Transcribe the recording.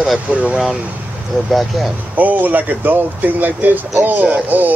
I put it around her back end. Oh, like a dog thing like this? Exactly.